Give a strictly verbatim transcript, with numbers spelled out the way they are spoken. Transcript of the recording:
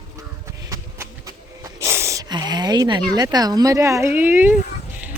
ആയ്, നല്ല താമരായി.